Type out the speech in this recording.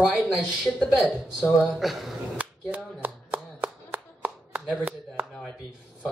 Cried and I shit the bed. So, get on that. Yeah. Never did that. No, I'd be